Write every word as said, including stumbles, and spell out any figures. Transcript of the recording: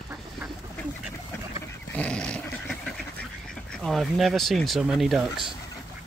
I've never seen so many ducks.